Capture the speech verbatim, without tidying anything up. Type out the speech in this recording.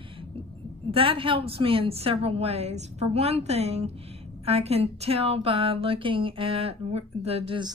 That helps me in several ways. For one thing, I can tell by looking at the design.